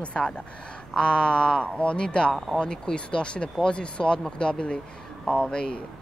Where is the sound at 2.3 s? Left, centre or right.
Centre.